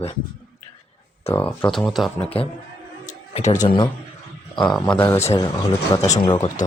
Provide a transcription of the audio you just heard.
তো প্রথমত আপনাকে এটার জন্য মাদার গাছের হলুদ পাতা সংগ্রহ করতে।